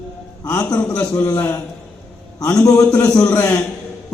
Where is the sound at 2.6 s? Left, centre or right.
Left.